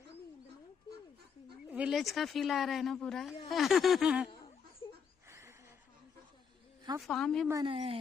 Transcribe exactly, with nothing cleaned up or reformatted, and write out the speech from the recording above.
Village का feel आ रहा है ना पूरा। हाँ, फार्म ही बनाया है।